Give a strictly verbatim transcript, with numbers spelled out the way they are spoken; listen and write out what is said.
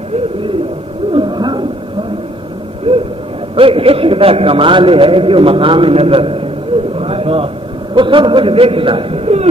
इश्क का कमाल है कि वो मकाम नजर, वो सब कुछ देखता है।